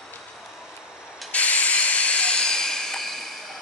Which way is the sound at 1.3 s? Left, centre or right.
Left.